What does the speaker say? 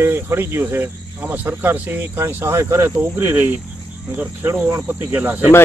હળી ગયું છે. આમાં સરકારશ્રી કાંઈ સહાય કરે તો ઉગરી રહી, નકર ખેડૂત પતી ગયેલા છે.